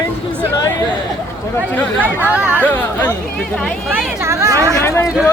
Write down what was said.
빨리 나가. 빨리 나가.